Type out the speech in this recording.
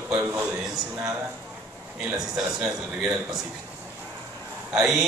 Pueblo de Ensenada, en las instalaciones de Riviera del Pacífico. Ahí